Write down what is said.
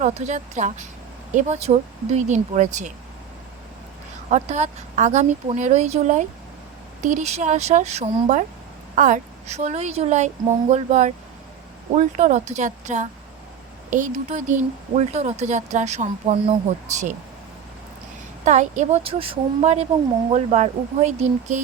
রথযাত্রা এবছর 2 দিন পড়েছে, অর্থাৎ আগামী 15ই জুলাই 30শে আষাঢ় সোমবার আর 16ই জুলাই মঙ্গলবার উল্টো রথযাত্রা। এই দুটো দিন উল্টো রথযাত্রা সম্পন্ন হচ্ছে। তাই এবছর সোমবার এবং মঙ্গলবার উভয় দিনকেই।